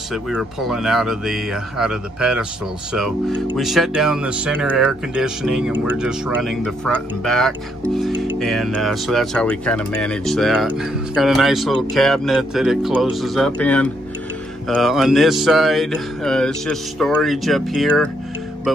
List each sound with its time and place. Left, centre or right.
0.1 s speech: centre